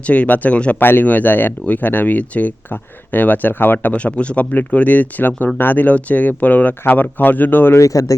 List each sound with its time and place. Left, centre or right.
0.0 s speech: left
0.8 s speech: left
3.9 s speech: left
7.8 s speech: left